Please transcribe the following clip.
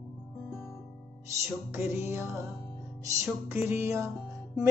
शुक्रिया शुक्रिया।